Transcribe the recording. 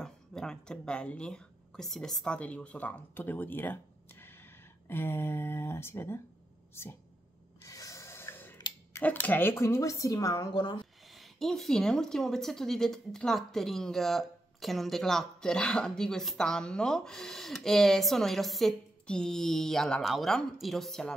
Veramente belli. Questi d'estate li uso tanto, devo dire. Si vede? Sì. Ok, quindi questi rimangono. Infine, l'ultimo pezzetto di decluttering, che non decluttera, di quest'anno, sono i rossetti alla Laura, i rossi alla